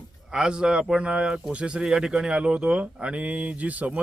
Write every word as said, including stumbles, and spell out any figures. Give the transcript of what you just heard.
आज आपण अ, कोसेसरी या ठिकाणी आलो होतो आणि जी समस्या.